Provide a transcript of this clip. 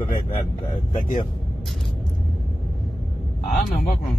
Thank you. Ah, me voy.